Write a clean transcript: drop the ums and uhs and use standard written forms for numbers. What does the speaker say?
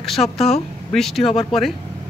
এক সপ্তাহ বৃষ্টি হবার পরে।